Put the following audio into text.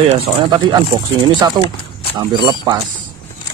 Ya, soalnya tadi unboxing ini satu hampir lepas.